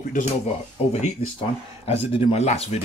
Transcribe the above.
It doesn't overheat this time as it did in my last video.